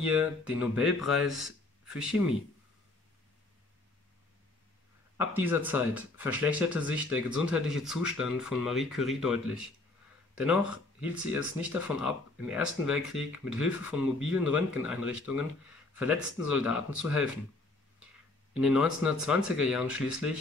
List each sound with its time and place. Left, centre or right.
0.0 s speech: centre
5.1 s speech: centre
18.5 s speech: centre